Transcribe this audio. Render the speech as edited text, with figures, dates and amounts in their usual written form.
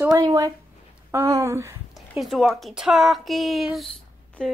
So anyway, here's the walkie-talkies.